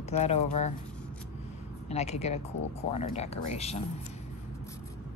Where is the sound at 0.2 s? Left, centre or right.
Centre.